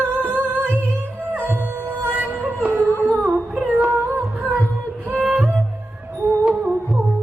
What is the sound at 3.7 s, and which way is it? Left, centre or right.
Music, right.